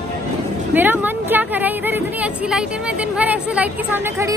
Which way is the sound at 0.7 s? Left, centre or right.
Centre.